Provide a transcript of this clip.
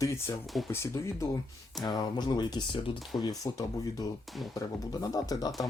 Дивіться в описі до відео, можливо, якісь додаткові фото або відео, ну, треба буде надати. Да, там.